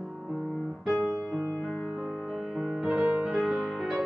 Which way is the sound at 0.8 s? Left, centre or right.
Centre.